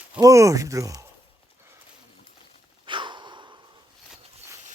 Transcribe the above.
힘들어.